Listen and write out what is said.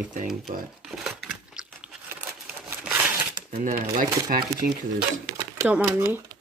Anything, but and then I like the packaging because there's Don't mind me.